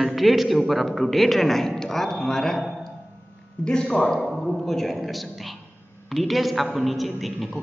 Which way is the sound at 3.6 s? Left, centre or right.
Centre.